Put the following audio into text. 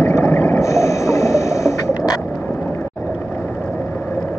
(no speech)